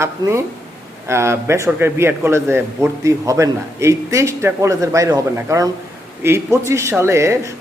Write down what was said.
আপনি বেসরকারি বিএড কলেজে ভর্তি হবেন না, এই 23টা কলেজের বাইরে হবেন না। কারণ এই 25 সালে।